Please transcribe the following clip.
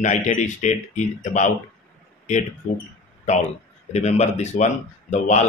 United States is about 8 foot tall. Remember this one, the wall.